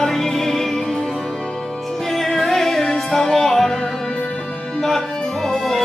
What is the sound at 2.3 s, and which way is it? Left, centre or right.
Music, centre.